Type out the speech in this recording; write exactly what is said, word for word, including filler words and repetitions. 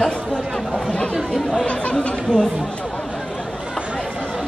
Das wollt ihr eben auch vermitteln in euren Smoothie-Kursen.